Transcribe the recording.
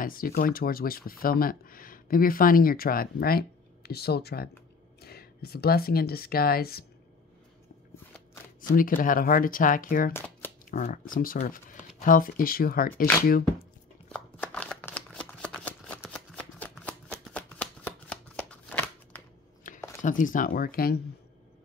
You're going towards wish fulfillment. Maybe you're finding your tribe, right? Your soul tribe. It's a blessing in disguise. Somebody could have had a heart attack here or some sort of health issue, heart issue. Something's not working.